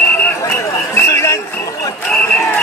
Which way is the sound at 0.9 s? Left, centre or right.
Left.